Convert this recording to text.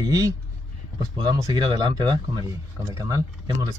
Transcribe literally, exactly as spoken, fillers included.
Y pues podamos seguir adelante, ¿verdad? Con el, con el canal. Ya no les